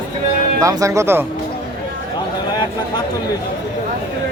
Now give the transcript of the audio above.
দাম চান কত? 1,45,000।